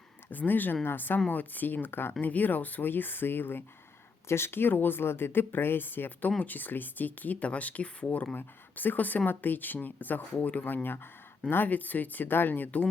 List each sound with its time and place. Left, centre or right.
0.3 s speech: left
8.4 s speech: left
11.4 s speech: left